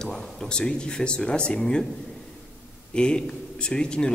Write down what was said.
Donc celui qui fait cela, c'est mieux. Et celui qui ne